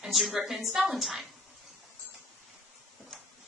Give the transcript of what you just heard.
And Jim Brickman's Valentine.